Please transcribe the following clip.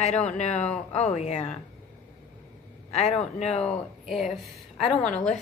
I don't know. Oh yeah. I don't know if, I don't want to lift.